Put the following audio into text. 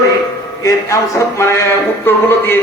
এর অ্যান্সার মানে উত্তরগুলো দিয়ে।